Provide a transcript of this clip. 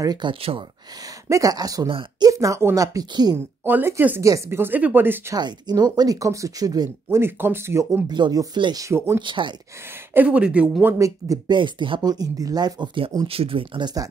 Caricature. Make I ask una, if na una pikin, or let's just guess, because everybody's child, you know, when it comes to children, when it comes to your own blood, your flesh, your own child, everybody, they want make the best they happen in the life of their own children, understand?